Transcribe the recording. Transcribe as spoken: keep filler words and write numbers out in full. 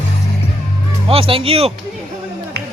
Boss, thank you.